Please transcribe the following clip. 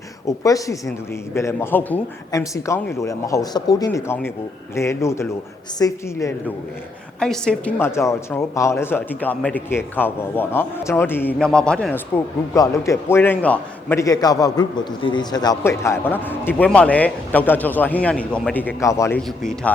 ဟိုပွဲစီစဉ်သူတွေပဲလည်းမဟုတ်ဘူး၊ MC ကောင်းနေလို့လည်းမဟုတ်၊ supporting တွေကောင်းနေဖို့လဲလို့တလို့ safety လဲလိုတယ်အဲ့ safety မှာကျတော့ကျွန်တော်တို့ဘာလဲဆိုတော့အဓိက medical cover ပေါ့နော်ကျွန်တော်တို့ဒီမြန်မာ Bartender Sport Group ကလုပ်တဲ့ပွဲတိုင်းက medical cover group ကိုသူတည်တည်ချာချာဖွဲ့ထားရပေါ့နော်ဒီပွဲမှာလည်းဒေါက်တာကျော်စွာဟင်းကနေပြီးတော့ medical cover လေးယူပေးထား။